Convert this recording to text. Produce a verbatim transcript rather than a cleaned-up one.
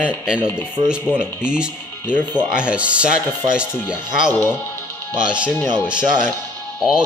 And of the firstborn of beasts. Therefore I have sacrificed to Yahweh, Ba'ashem Yahushai, all.